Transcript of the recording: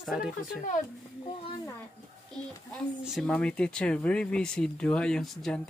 Study po siya. Kung ano, E S. Si Mami Teacher, very busy. Duha yung estudyante.